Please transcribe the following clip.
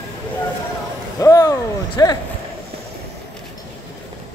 О, че!